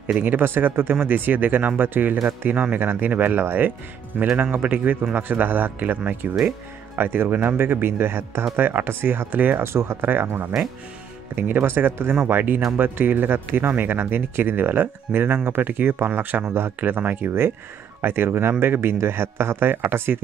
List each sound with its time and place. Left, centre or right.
0.0 s speech: right